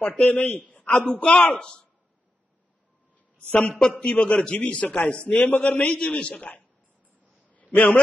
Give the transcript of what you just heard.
પટે નહીં. આ દુકાળ. સંપત્તિ વગર જીવી શકાય, સ્નેહ વગર નહીં જીવી શકાય. મેં હમણાં